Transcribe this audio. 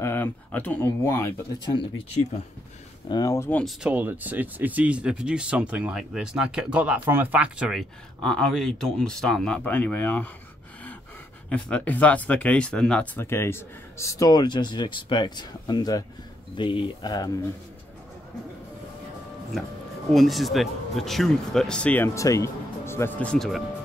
I don't know why, but they tend to be cheaper. I was once told it's easy to produce something like this, and I got that from a factory. I really don't understand that, but anyway, if that's the case, then that's the case. Storage, as you'd expect, under the no. Oh, and this is the tune for the CMT, so let's listen to it.